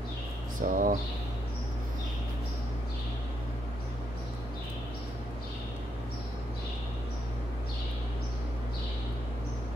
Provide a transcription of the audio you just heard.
So.